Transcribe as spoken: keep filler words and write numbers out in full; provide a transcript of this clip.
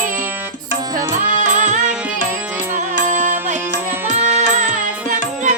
सुख वाटे जेव्हा वैष्णवा.